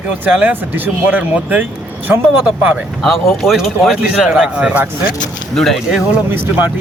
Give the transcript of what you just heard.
Challenge ডিসেম্বরের মধ্যেই সম্ভবত পাবে। রাখছে। দুটাই। এই হলো মিষ্টি মাটি।